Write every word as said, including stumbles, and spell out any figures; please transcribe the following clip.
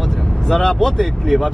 Заработает ли вообще.